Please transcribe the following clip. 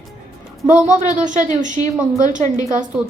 भौमप्रदोषच्या दिवशी मंगलचंडिका स्तोत्र.